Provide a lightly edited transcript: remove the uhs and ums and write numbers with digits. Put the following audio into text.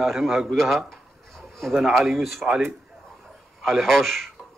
Arrimaha gudaha, Mudane Cali Yuusuf Cali, Cali Xoosh.